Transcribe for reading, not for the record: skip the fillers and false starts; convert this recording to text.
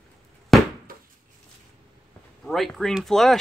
Bright green flash.